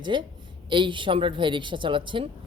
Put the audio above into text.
যে এই সম্রাট ভাই রিক্সা চালাচ্ছেন।